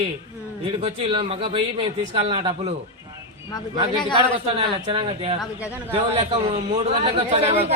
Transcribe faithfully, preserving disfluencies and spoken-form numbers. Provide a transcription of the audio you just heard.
వీడికి వచ్చి ఇలా మగ్గ పోయి మేము తీసుకెళ్ళిన డబ్బులు మాకు ఇంటికాడికి వస్తున్నాయి లక్షణంగా. దే- దేవుని లెక్క మూడు గంటలకు వస్తున్నాయి.